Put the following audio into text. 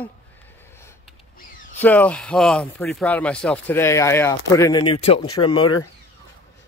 So I'm pretty proud of myself today. I put in a new tilt and trim motor.